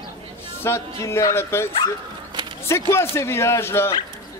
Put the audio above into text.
Saint-Hilaire-la-Paix. C'est quoi ces villages-là?